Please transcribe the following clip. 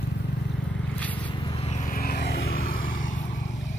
(no speech)